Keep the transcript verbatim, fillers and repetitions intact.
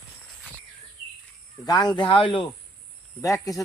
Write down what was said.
গাং দেখা হইলো, ব্যাগ কিছু।